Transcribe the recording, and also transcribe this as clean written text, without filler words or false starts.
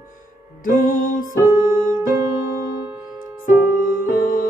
دو صل دو صل.